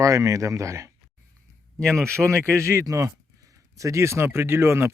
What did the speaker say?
І йдемо далі. Ні, ну що не кажіть, но це дійсно определенна.